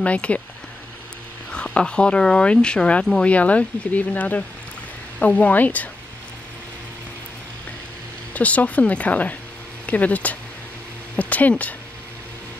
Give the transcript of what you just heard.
Make it a hotter orange or add more yellow. You could even add a white to soften the colour, give it a tint.